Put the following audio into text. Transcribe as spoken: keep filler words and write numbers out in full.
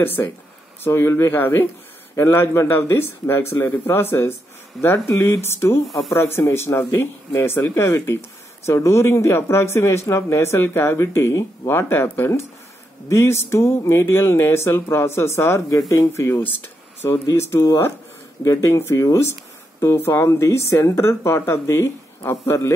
Side. So you will be having enlargement of this maxillary process that leads to approximation of the nasal cavity. So during the approximation of nasal cavity, what happens? These two medial nasal process are getting fused. So these two are getting fused to form the central part of the upper lip.